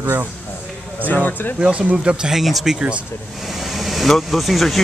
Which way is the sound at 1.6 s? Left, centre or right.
Right.